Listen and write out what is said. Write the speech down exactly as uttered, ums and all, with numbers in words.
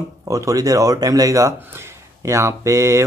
और थोड़ी देर और टाइम लगेगा यहाँ पे।